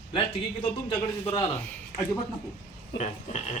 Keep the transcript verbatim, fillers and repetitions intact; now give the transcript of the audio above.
Plastic की तो तुमच्याकडे तिथं राहिला. अजिबात नको.